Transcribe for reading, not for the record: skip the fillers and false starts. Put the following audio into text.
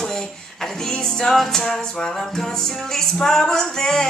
Way out of these dark times while I'm constantly spiraling.